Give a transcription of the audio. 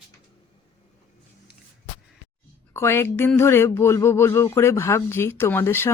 কয়েকদিন ধরে বলবো বলবো করে ভাবছি তোমাদের।